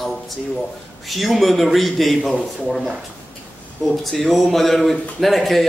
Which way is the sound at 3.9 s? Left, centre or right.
Centre.